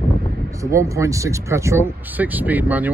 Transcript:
It's a 1.6 petrol, 6-speed manual.